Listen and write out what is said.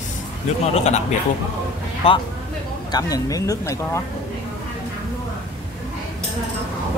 Nước nó rất là đặc biệt luôn. Hoa, cảm nhận miếng nước này có Hoa.